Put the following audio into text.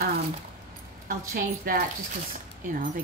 I'll change that just because, you know, they